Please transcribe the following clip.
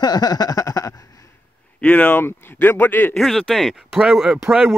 You know, but here's the thing. Pride.